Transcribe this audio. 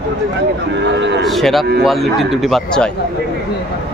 সেরা কোয়ালিটির দুটি বাচ্চাই।